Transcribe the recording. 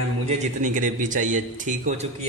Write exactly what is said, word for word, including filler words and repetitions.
मुझे जितनी ग्रेवी चाहिए ठीक हो चुकी है।